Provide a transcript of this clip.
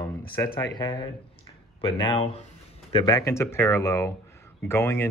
Setite had, but now they're back into parallel, going